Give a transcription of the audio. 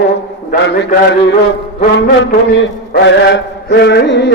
দানকারীর জন্য তুমি হয়ে।